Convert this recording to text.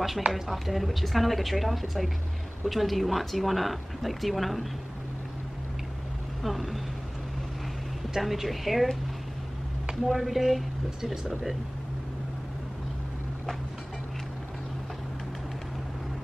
Wash my hair as often, which is kind of like a trade-off. It's like, which one do you want? Do you want to damage your hair more every day? Let's do this a little bit.